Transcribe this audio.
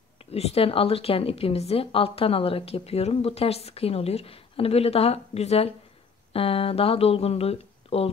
Üstten alırken ipimizi alttan alarak yapıyorum. Bu ters sık iğne oluyor. Hani böyle daha güzel, daha dolgun.